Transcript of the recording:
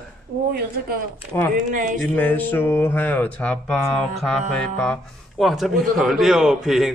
哦，有这个哇，云莓云莓酥，还有茶包、咖啡包。哇，这边有6瓶。